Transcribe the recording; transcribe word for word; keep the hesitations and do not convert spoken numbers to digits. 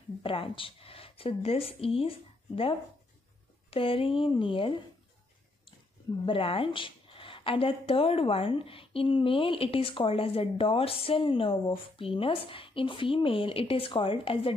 Branch. So this is the perineal branch. And the third one, in male it is called as the dorsal nerve of penis. In female it is called as the